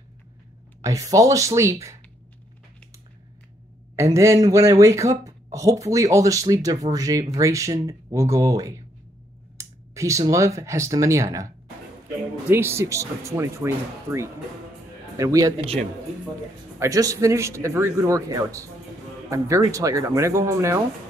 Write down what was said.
I fall asleep, and then when I wake up, hopefully all the sleep deprivation will go away. Peace and love, Hesta Manana. Day 6 of 2023, and we at the gym. I just finished a very good workout. I'm very tired. I'm gonna go home now.